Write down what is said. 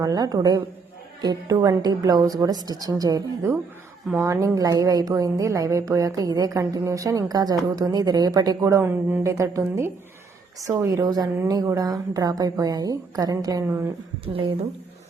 వల్ల టుడే ఎటువంటి బ్లౌజ్ కూడా స్టిచ్చింగ్ చేయలేదు. మార్నింగ్ లైవ్ అయిపోయింది. లైవ్ అయిపోయాక ఇదే కంటిన్యూషన్ ఇంకా జరుగుతుంది. ఇది రేపటికి కూడా ఉండేటట్టుంది. సో ఈరోజు అన్నీ కూడా డ్రాప్ అయిపోయాయి. కరెంట్ లైన్ లేదు.